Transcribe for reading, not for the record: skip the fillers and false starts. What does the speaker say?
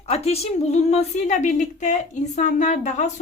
Ateşin bulunmasıyla birlikte insanlar daha